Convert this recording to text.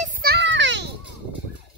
Sign.